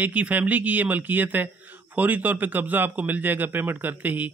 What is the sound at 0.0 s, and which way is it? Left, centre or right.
Speech, centre.